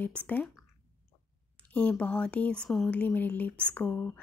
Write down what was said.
Lips पे। ये बहुत ही स्मूथली मेरे लिप्स को।